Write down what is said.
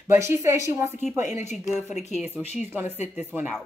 But she says she wants to keep her energy good for the kids, so she's going to sit this one out.